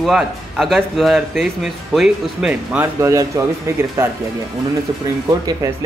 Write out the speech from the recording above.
शुरुआत अगस्त 2023 में हुई, उसमें मार्च 2024 में गिरफ्तार किया गया। उन्होंने सुप्रीम कोर्ट के फैसले।